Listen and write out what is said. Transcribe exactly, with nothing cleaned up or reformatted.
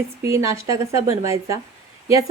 Crispy नाश्ता कसा बनवायचा याचा.